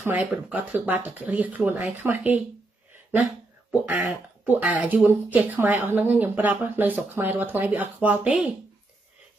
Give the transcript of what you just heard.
ខ្មែរពិតប្រាកដធ្វើបាបតែរាស្ត្រខ្លួនឯងខ្មាស់គេណា។ ពួកអាយួនចេះខ្មែរអស់ហ្នឹង ខ្ញុំប្រាប់ នៅស្រុកខ្មែររាល់ថ្ងៃវាអត់ខ្វល់ទេ។